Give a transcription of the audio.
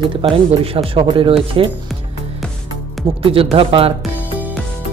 যেতে পারেন। বরিশাল শহরে রয়েছে মুক্তিযোদ্ধা পার্ক।